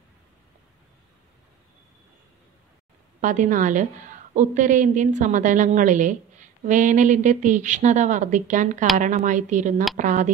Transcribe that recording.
14. ഉത്തരേന്ത്യൻ സമതലങ്ങളിലെ വേനലിന്റെ തീക്ഷ്ണത വർദ്ധിക്കാൻ കാരണമായിത്തീരുന്ന.